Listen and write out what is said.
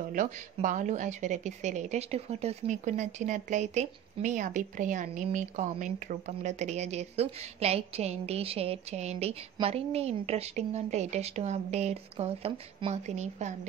లో Balu Aishwarya Pisse latest photos మీకు నచ్చినట్లయితే మీ అభిప్రాయాన్ని మీ కామెంట్ రూపంలో తెలియజేస్తూ లైక్ చేయండి, షేర్ చేయండి. మరిన్ని interesting and latest updates కోసం మా సినీ ఫ్యామిలీ.